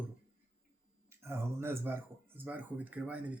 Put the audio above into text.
А головне зверху. Зверху відкривай, не відкривай.